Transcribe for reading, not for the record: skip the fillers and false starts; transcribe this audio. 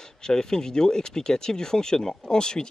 J'avais fait une vidéo explicative du fonctionnement. Ensuite,